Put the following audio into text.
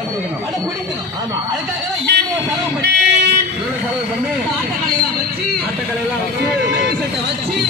அதை பிடிக்கணும். ஆமா. அதுக்காக தான் இவ்வளவு செலவு பண்ணி ஆட்டக்கலையெல்லாம் வச்சு, ஆட்டக்கலையெல்லாம் வச்சு, மைக்கு செட்டை வச்சு.